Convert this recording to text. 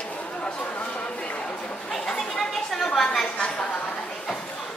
はい、お席のお客様ご案内します。お待たせいたしました。